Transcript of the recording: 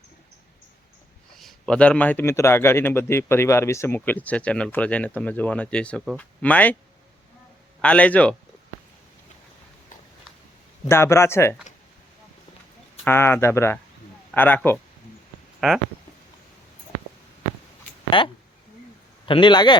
વધારે માહિતી મિત્રો આગળીને બધી પરિવાર વિશે મૂકેલી છે, ચેનલ પર જઈને તમે જોવાના જોઈ શકો. માય, આ લેજો, ધાબરા છે. હા, ધાબરા આ રાખો. હા, હે, ઠંડી લાગે?